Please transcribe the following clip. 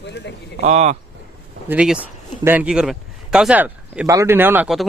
ও ঠিক আছে, দেখেন কি করবেন। কাউসার, এই বালুটি নেও না, কতক্ষণ।